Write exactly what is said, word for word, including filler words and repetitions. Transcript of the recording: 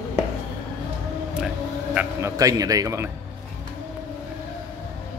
Đấy, đặt nó kênh ở đây các bác này.